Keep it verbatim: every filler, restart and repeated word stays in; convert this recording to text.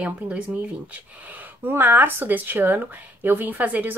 Em dois mil e vinte. Em março deste ano, eu vim fazer